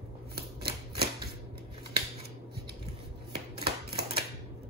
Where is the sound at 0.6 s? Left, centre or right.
Right.